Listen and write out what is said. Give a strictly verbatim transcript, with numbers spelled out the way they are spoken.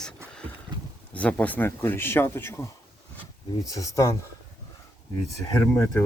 Запасне коліщаточко. Дивіться стан. Дивіться, гермети.